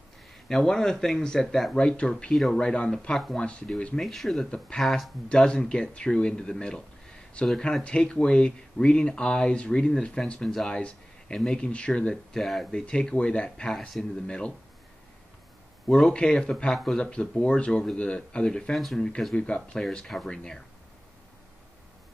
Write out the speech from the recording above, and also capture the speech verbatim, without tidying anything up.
Now, one of the things that that right torpedo right on the puck wants to do is make sure that the pass doesn't get through into the middle. So they're kind of take away, reading eyes, reading the defenseman's eyes, and making sure that uh, they take away that pass into the middle. We're okay if the puck goes up to the boards or over the other defenseman because we've got players covering there.